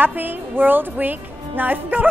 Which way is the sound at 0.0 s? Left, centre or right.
Right.